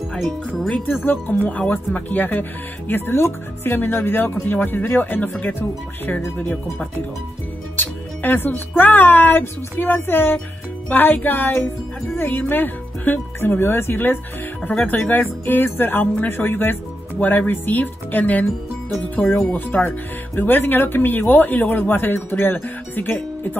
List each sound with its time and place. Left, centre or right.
0.7 s speech: centre
1.0 s speech: left